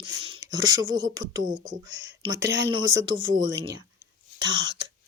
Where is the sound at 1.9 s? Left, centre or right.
Right.